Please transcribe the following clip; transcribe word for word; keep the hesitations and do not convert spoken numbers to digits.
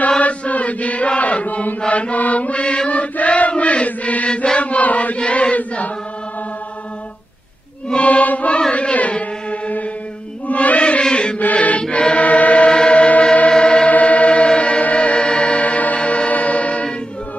Sugira rungano mwibuke mwizize mwogeza muvuge muririmbe.